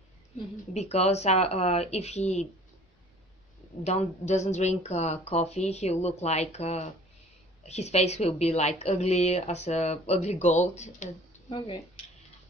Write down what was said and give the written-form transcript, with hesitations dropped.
Because if he doesn't drink coffee, he'll look like his face will be like ugly as a ugly goat. Okay.